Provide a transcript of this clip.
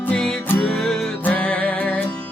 그대.